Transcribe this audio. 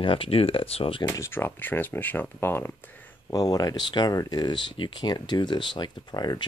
Have to do that, so I was going to just drop the transmission out the bottom. Well, what I discovered is you can't do this like the prior.